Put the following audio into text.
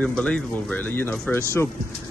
Unbelievable, really, you know, for a sub.